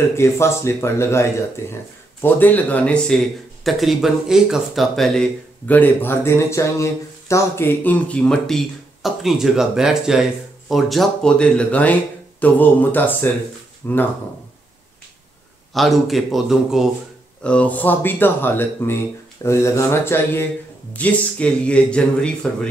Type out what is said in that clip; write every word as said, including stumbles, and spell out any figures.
के फासले पर लगाए जाते हैं। पौधे लगाने से तकरीबन एक हफ़्ता पहले गड्ढे भर देने चाहिए ताकि इनकी मिट्टी अपनी जगह बैठ जाए और जब पौधे लगाएं तो वो मुतासर ना हों। आड़ू के पौधों को ख्वाबीदा हालत में लगाना चाहिए, जिसके लिए जनवरी फरवरी।